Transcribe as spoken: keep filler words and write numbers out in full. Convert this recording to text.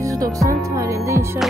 yüz doksan tarihinde inşa.